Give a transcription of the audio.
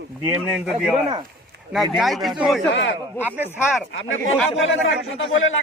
DM নেন তো দিয়ে। না, যাই কিছু হয়েছে, আপনি স্যার, আপনি কথা বলেন, কথা বলে।